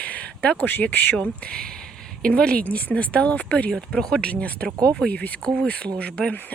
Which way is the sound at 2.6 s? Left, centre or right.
Left.